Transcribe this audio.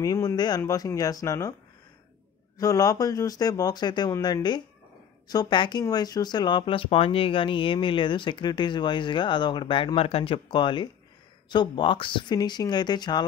మీ ముందే అన్బాక్సింగ్ చేస్తున్నాను. సో లోపల చూస్తే బాక్స్ అయితే ఉందండి. So packing wise చూస్తే లోపల స్పాంజీ కానీ ఏమీ లేదు. సెక్యూరిటీస్ వైజ్గా అదొకటి బ్యాడ్ మార్క్ అని చెప్పుకోవాలి. So box finishing అయితే చాలా.